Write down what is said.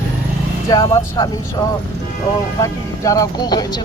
যে আমার স্বামী সহ বাকি যারা গুম হয়েছে।